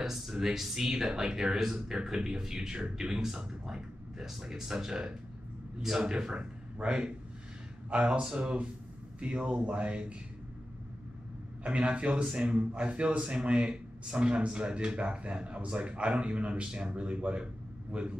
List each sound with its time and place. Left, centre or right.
0.0 s speech: centre; by 10.1 s right
11.6 s speech: right